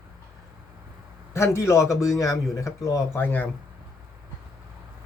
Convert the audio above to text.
ท่านที่รอกระบืองามอยู่นะครับ รอควายงาม